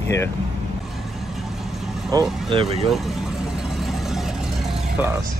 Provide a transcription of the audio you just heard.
Here. Oh, there we go. Class.